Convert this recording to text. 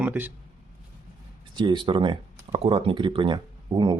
З цієї сторони акуратні кріплення гумового.